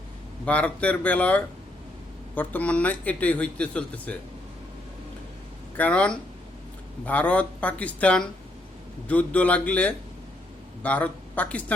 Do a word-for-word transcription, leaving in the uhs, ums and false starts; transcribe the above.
ভারতের বেলায় বর্তমানে এটাই হইতে চলতেছে, কারণ ভারত পাকিস্তান যুদ্ধ লাগলে ভারত পাকিস্তান।